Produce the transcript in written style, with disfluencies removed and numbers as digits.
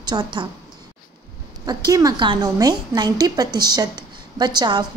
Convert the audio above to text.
चौथा, पक्के मकानों में 90% बचाव।